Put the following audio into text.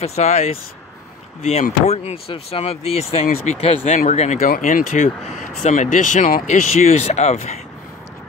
Emphasize the importance of some of these things, because then we're going to go into some additional issues of